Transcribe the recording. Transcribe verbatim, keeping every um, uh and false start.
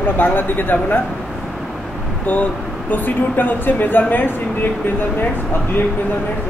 আমরা বাংলার দিকে যাব না। তো প্রসিডিউরটা হচ্ছে measurements, indirect measurements আর ডিরেক্ট মেজারমেন্টস।